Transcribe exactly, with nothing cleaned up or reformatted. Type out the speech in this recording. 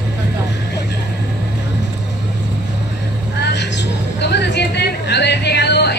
Ah, ¿Cómo se sienten haber llegado?